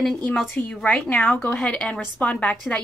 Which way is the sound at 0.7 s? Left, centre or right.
Centre.